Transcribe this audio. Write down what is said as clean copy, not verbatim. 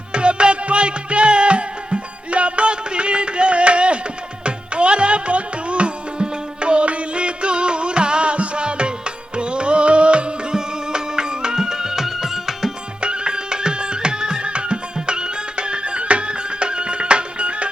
প্রেমে কয়কে ইয়াবতী রে, ওরে বন্ধু করিলি দূর আশারে বন্ধু।